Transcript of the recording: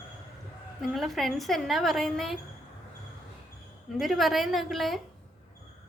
നിങ്ങളെ ഫ്രണ്ട്സ് എന്നാ പറയുന്നേ? എന്തൊരു പറയുന്ന മക്കളെ?